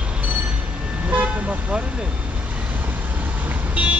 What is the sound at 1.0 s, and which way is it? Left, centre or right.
Toot, right.